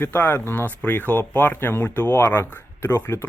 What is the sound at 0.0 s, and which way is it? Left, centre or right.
Speech, left.